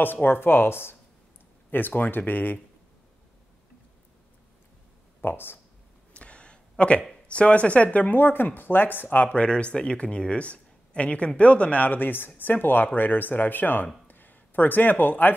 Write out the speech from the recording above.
False or false is going to be false. Okay, so as I said, there are more complex operators that you can use, and you can build them out of these simple operators that I've shown. For example, I've